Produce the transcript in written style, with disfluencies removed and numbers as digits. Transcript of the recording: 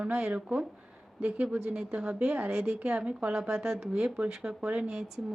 না, এরকম দেখে বুঝে নিতে হবে। আর এদিকে আমি কলা পাতা ধুয়ে পরিষ্কার করে নিয়েছি।